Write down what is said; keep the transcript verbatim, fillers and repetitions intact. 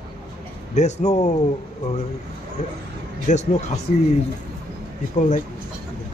There's no uh, there's no Khasi people like.